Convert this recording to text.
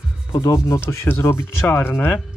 Podobno to się zrobi czarne.